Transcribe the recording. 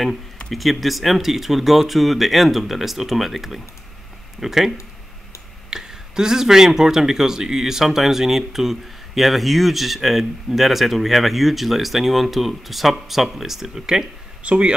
And you keep this empty, it will go to the end of the list automatically. Okay, this is very important because you sometimes you need to, you have a huge data set or you have a huge list and you want to sublist it. Okay, so we